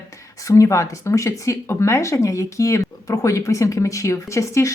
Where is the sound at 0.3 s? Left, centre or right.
Left.